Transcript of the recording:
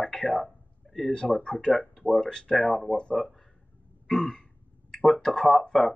I can't easily predict where to stand with it. With the CropVac